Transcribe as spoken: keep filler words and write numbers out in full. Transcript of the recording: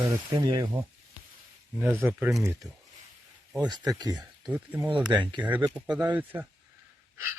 Перед тим я його не запримітив. Ось такі. Тут і молоденькі гриби попадаються.